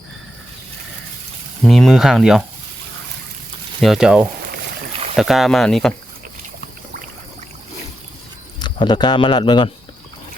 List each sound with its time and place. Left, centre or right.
1.6 s speech: centre
3.8 s speech: centre
8.6 s speech: centre